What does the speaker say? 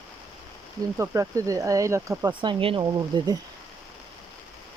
Bizim Toprak dedi ayağıyla kapatsan gene olur dedi.